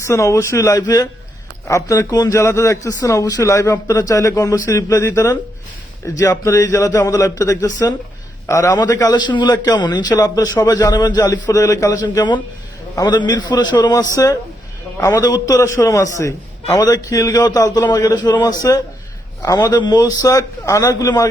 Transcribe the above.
অবশ্যই লাইভে আপনারা কোন জেলাতে দেখতেছেন অবশ্যই লাইভে আপনারা চাইলে কমেন্টবক্সে রিপ্লাই দিতে পারেন যে আপনারা এই জেলাতে আমাদের লাইভটা দেখতেছেন। আর আমাদের কালেকশনগুলো কেমন ইনশাল্লাহ আপনারা সবাই জানাবেন যে আলিফ পর্দা কালেকশন কেমন। আমাদের মিরপুরের শোরুম আছে, আমাদের উত্তরা শোরুম আছে, আমাদের খিলগাঁও তালতলা মার্কেটের শোরুম আছে, আমাদের মৌচাক আনারকুলি।